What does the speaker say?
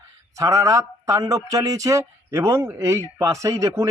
সারা রাত তাণ্ডব চালিয়েছে। এবং এই পাশেই দেখুন।